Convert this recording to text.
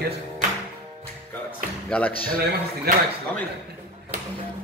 Galaxy. Έλα, είμαστε στην Galaxy. Πάμε.